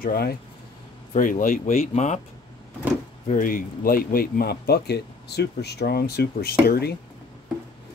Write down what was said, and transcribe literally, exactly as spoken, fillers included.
Dry. Very lightweight mop. Very lightweight mop bucket. Super strong, super sturdy.